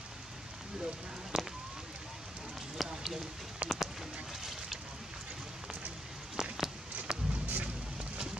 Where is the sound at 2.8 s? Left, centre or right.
Centre.